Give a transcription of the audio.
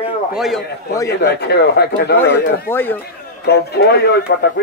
Pollo, pollo. Con pollo, con pollo. Con pollo el patacuí.